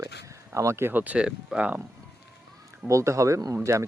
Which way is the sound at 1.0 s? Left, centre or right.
Centre.